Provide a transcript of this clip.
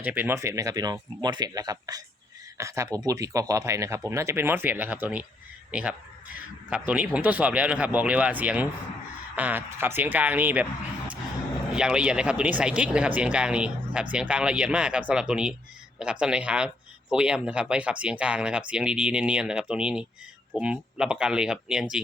จะเป็น MOSFET ไหมครับพี่น้อง MOSFET แล้วครับ อ่ะถ้าผมพูดผิดก็ขออภัยนะครับ ผมน่าจะเป็น MOSFET แล้วครับตัวนี้นี่ครับ ครับตัวนี้ผมทดสอบแล้วนะครับ บอกเลยว่าเสียง ขับเสียงกลางนี่แบบ อย่างละเอียดเลยครับ ตัวนี้ใสกิ๊กนะครับเสียงกลางนี่ครับเสียงกลางละเอียดมากครับสำหรับตัวนี้นะครับท่านไหนหา Power Amp นะครับไว้ขับเสียงกลางนะครับ เสียงดีๆเนียนๆนะครับ ตัวนี้นี่ผมรับประกันเลยครับเนียนจริง